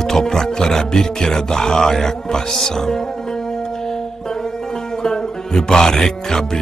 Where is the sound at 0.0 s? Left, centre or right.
Centre.